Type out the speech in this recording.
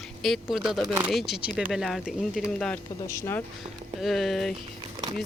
Evet, burada da böyle cici bebelerde indirimde arkadaşlar.